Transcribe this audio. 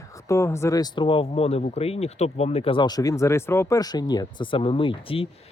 Хто зареєстрував МОНи в Україні, хто б вам не казав, що він зареєстрував перший, ні, це саме ми ті,